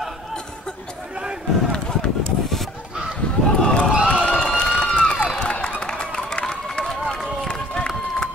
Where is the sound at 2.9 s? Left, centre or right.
Centre.